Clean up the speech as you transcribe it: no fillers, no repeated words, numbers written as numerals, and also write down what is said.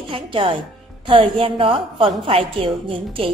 Tháng trời. Thời gian đó vẫn phải chịu những chỉ.